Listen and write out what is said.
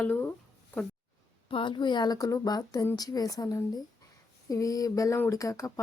పాలు యాలకులు బాగా దంచి వేసానండి. ఇవి బెల్లం ఉడికాక.